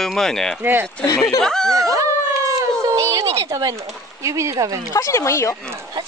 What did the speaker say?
うまいね。ね。この色。え、指で食べんの？指で食べるの。箸でもいいよ。